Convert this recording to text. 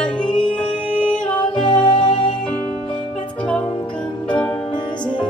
Hier alleen met klanken van de zee.